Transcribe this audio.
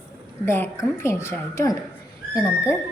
ബാക്കും ഫിനിഷ് ആയിട്ടുണ്ട്. ഇനി നമുക്ക്